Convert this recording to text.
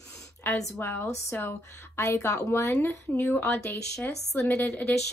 as well. So I got one new Audacious limited edition.